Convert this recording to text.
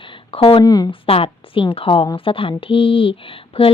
คน สัตว์ สิ่งของ สถานที่ เพื่อ